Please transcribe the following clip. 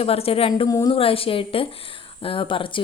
പറിച്ച് 2-3 പ്രാവശ്യമായിട്ട് പറിച്ച്.